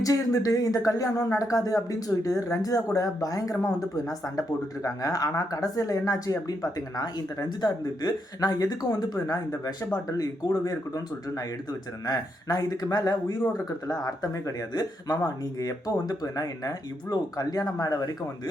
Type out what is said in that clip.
விஜய் இருந்துட்டு இந்த கல்யாணம் நடக்காது அப்படின்னு சொல்லிட்டு ரஞ்சிதா கூட பயங்கரமா வந்து பார்த்தீங்கன்னா சண்டை போட்டுட்டு இருக்காங்க. ஆனா கடைசியில என்னாச்சு அப்படின்னு பார்த்தீங்கன்னா, இந்த ரஞ்சிதா இருந்துட்டு நான் எதுக்கும் வந்து பார்த்தீங்கன்னா இந்த விஷ பாட்டில் என் கூடவே இருக்கட்டும்னு சொல்லிட்டு நான் எடுத்து வச்சிருந்தேன். நான் இதுக்கு மேல உயிரோடு இருக்கிறதுல அர்த்தமே கிடையாது. மாமா நீங்க எப்போ வந்து பார்த்தீங்கன்னா என்ன இவ்வளோ கல்யாண மேடை வரைக்கும் வந்து